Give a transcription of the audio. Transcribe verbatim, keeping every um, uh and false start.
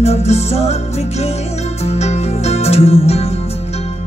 Of the sun begin to wake.